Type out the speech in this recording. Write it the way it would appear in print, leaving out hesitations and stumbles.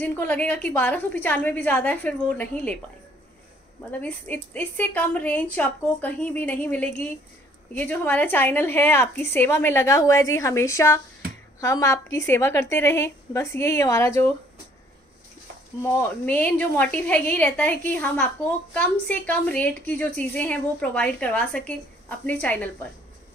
जिनको लगेगा कि 1295 भी ज़्यादा है फिर वो नहीं ले पाए, मतलब इससे कम रेंज आपको कहीं भी नहीं मिलेगी। ये जो हमारा चैनल है आपकी सेवा में लगा हुआ है जी, हमेशा हम आपकी सेवा करते रहें, बस यही हमारा जो मेन जो मोटिव है यही रहता है कि हम आपको कम से कम रेट की जो चीज़ें हैं वो प्रोवाइड करवा सकें अपने चैनल पर।